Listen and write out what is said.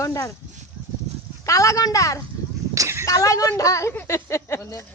গন্ডার, কালা গন্ডার, কালা গন্ডার।